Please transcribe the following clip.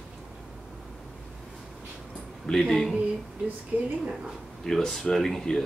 Bleeding. Can we do scaling or not? You have swelling here.